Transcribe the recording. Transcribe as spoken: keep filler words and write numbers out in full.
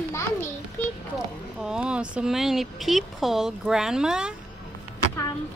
Many people. Oh, so many people, Grandma. Pam.